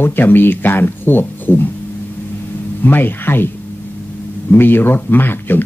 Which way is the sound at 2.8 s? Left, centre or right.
Left.